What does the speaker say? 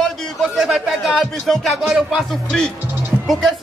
E você vai pegar a visão que agora eu faço free. Porque